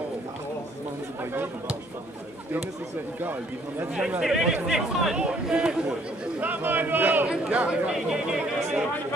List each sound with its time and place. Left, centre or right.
4.2 s speech: centre
6.4 s speech: right
7.9 s speech: centre